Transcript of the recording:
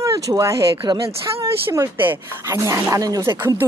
좋아해. 그러면 창을 심을 때, 아니야, 나는 요새 금도.